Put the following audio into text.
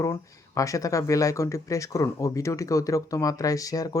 করুন, পাশে থাকা বেল আইকনটি প্রেস করুন ও ভিডিওটিকে অতিরিক্ত মাত্রায় শেয়ার করুন।